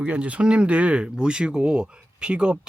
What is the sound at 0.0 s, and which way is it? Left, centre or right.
Speech, right.